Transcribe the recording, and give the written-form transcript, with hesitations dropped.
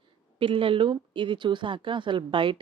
పిల్లలు ఇది చూసాక అసలు బయట.